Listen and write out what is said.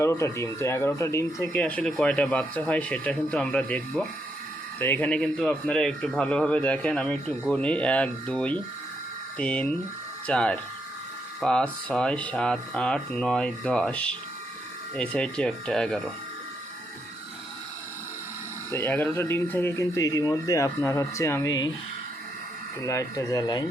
11টা ডিম। তো 11টা ডিম থেকে আসলে কয়টা বাচ্চা হয় সেটা কিন্তু আমরা দেখব। তো এখানে কিন্তু আপনারা একটু ভালোভাবে দেখেন, আমি একটু গুনি, 1 2 3 4 5 6 7 8 9 10, এই সাইডে একটা 11। তো 11টা ডিম থেকে কিন্তু ইতিমধ্যে আপনার হচ্ছে, আমি একটু লাইটটা জ্বালাই।